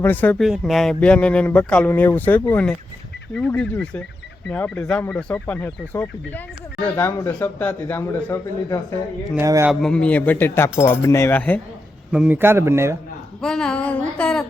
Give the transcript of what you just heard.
આપણે સોંપી ને આ બેન એને બકાલું ને એવું સોંપ્યું ને એ ઉગી ગયું છે ને આપણે જામુડો સોંપવાનો છે તો સોંપી દઈએ. જો જામુડો સોંપતા હતી, જામુડો સોંપી લીધો છે ને હવે આ મમ્મીએ બટેટા પૌવા બનાવ્યા છે. મમ્મી કાર બનાવ્યા? બનાવ ઉતારા.